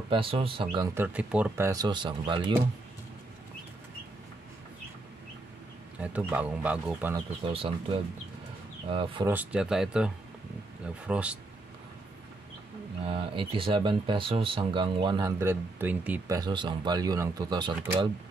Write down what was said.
Pesos hanggang 34 pesos ang value. Ito bagong-bago pa na 2012. Frost yata ito. Frost. 87 pesos hanggang 120 pesos ang value ng 2012.